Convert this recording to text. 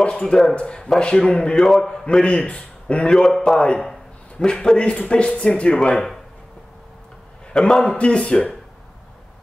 Estudante, vais ser um melhor marido, um melhor pai. Mas para isso tu tens de te sentir bem. A má notícia.